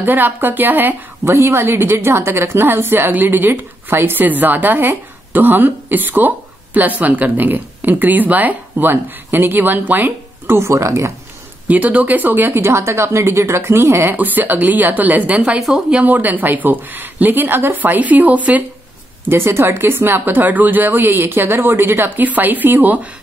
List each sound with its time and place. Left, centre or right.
0.0 s a woman's voice: right
1.2 s a woman's voice: right
10.5 s speech: right
11.6 s speech: right
14.1 s a woman's voice: right
19.2 s speech: right